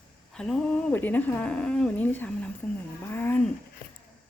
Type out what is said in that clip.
ฮัลโหลสวัสดีนะคะ วันนี้นิชามานำเสนอบ้าน